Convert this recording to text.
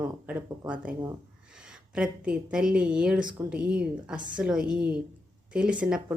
కడుపు కోతను ప్రతి తల్లి ఏడుచుకుంటూ ఈ అస్సలు ఈ తెలిసినప్పుడు.